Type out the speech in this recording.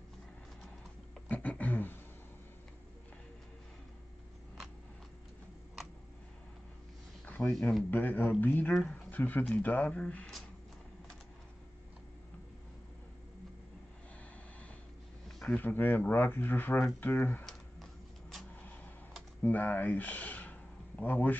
Clayton Beeter, 250 Dodgers. Chris McMahon, Rockies refractor. Nice. Well, I wish